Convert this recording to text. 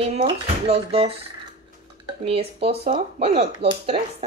Comimos los dos. Mi esposo, bueno, los tres.